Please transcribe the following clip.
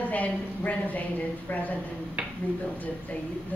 Than renovate it, rather than rebuild it, the